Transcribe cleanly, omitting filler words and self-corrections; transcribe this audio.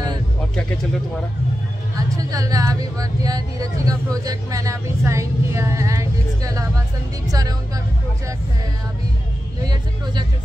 और क्या क्या चल रहा है तुम्हारा? अच्छा चल रहा है, अभी वर्क किया है धीरज जी का प्रोजेक्ट मैंने अभी साइन किया है एंड इसके अलावा संदीप सर है, उनका भी प्रोजेक्ट है। अभी न्यू ईयर से प्रोजेक्ट।